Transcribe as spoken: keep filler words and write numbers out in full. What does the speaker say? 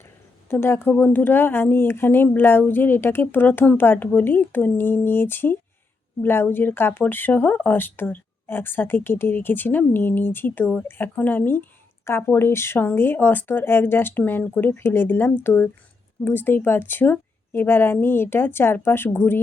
তো দেখো বন্ধুরা, আমি এখানে ব্লাউজের এটাকে প্রথম পার্ট বলি, তো নিয়ে নিয়েছি ব্লাউজের কাপড় সহ অস্তর একসাথে কেটে রেখেছিলাম, নিয়ে নিয়েছি। তো এখন আমি কাপড়ের সঙ্গে অস্তর অ্যাডজাস্টমেন্ট করে ফেলে দিলাম। তো বুঝতেই পারছো, এবার আমি এটা চারপাশ ঘুরিয়ে।